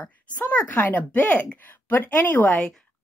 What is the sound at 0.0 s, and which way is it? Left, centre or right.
Speech, left.